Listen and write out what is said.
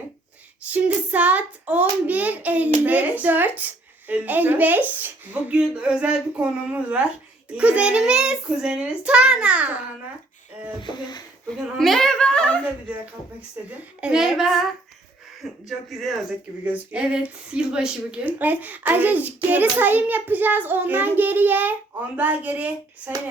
Şimdi saat 11:54 54. 55. Bugün özel bir konuğumuz var. Kuzenimiz Tuana. Tuana. Bugün Merhaba. Onu da videoya katmak istedim. Evet. Merhaba. Çok güzel olacak gibi gözüküyor. Evet, yılbaşı bugün. Evet. Ayrıca geri sayım yapacağız. Ondan geriye. Ondan geri sayım.